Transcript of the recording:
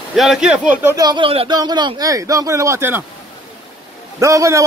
Yeah, be careful. Don't go down there. Don't go down. Hey, don't go in the water now. Don't go in the